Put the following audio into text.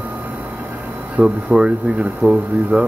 So before anything, I'm going to close these up.